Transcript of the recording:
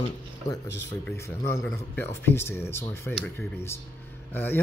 Just very briefly, I know I'm going a bit off piece here. It's my favourite Kubbies. You